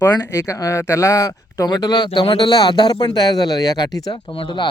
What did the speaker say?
पण एक त्याला टोमॅटोला आधार पण तयार झाला या काठीचा टोमॅटोला.